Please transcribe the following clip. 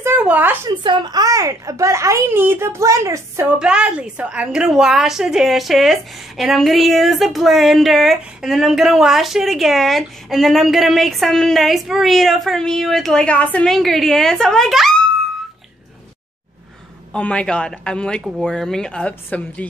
Are washed and some aren't, but I need the blender so badly. So I'm gonna wash the dishes and I'm gonna use the blender and then I'm gonna wash it again and then I'm gonna make some nice burrito for me with like awesome ingredients. Oh my god! Oh my god, I'm like warming up some